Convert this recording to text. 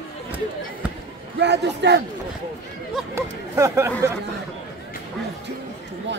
Grab the stem. 2 to 1.